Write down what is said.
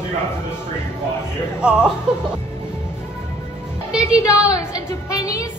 You out to the street and fought you. Oh. $50 into pennies.